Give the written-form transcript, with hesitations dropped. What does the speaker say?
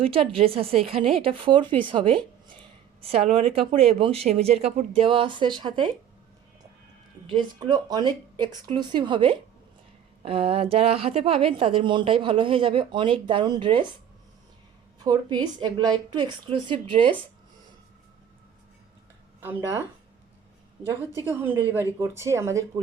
দুইটা ড্রেস আছে এখানে, এটা 4 পিস হবে। সালোয়ারের কাপড় এবং সেমিজের কাপড় দেওয়া আছে সাথে। ড্রেসগুলো অনেক এক্সক্লুসিভ হবে, যারা হাতে পাবেন তাদের মনটাই ভালো হয়ে যাবে। অনেক দারুণ ড্রেস, 4 পিস, এগুলো একটু এক্সক্লুসিভ ড্রেস। আমরা যশোর থেকে হোম ডেলিভারি করছি, আমাদের।